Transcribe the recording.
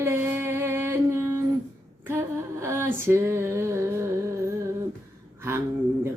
설레는 가슴. 황덕.